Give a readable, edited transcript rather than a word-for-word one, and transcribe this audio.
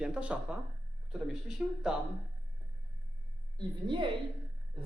Święta szafa, która mieści się tam. I w niej.